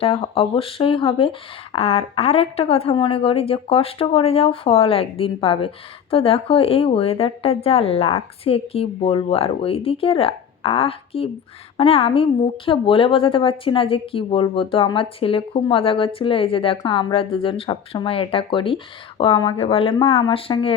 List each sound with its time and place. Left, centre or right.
0.0 s speech: left